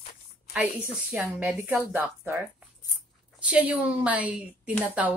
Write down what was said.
ay isa siyang medical doctor. Siya yung may tinatawag